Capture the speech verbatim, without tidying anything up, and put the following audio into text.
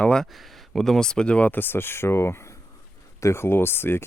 Але будемо сподіватися, що тих лоз, які